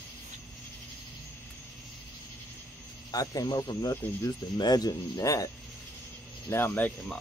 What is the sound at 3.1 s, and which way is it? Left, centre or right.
Speech, left.